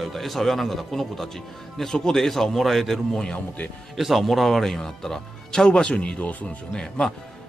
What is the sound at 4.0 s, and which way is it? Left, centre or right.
A man's voice, centre.